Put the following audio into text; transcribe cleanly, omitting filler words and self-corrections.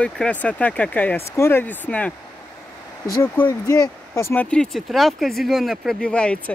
Ой, красота какая! Скоро весна. Уже кое-где, посмотрите, травка зелёная пробивается.